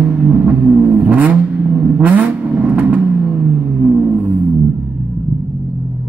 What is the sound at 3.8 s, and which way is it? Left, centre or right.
Music, right.